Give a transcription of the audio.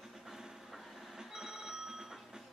(no speech)